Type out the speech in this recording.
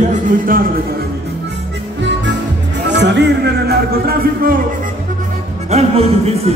Ya es muy tarde para mí. Salirme del narcotráfico es muy difícil.